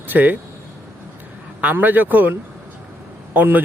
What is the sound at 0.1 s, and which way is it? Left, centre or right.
Speech, right.